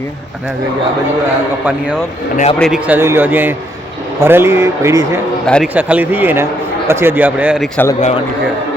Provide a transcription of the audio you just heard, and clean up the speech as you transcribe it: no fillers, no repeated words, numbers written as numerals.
અને જોઈ લ્યો આ બાજુ આ કપાની આવક અને આપણી રિક્ષા જોઈ લ્યો, હજી અહીં ભરેલી પડી છે. આ રિક્ષા ખાલી થઈ જાય ને પછી હજી આપણે રિક્ષા લગાવવાની છે.